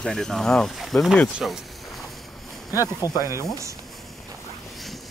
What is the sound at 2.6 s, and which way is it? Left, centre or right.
Speech, left.